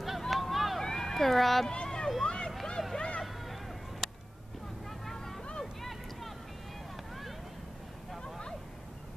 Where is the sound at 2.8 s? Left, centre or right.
Centre.